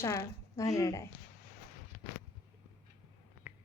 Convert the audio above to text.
घाणेरडा आहे.